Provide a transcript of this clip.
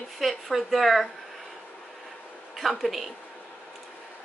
Fit for their company.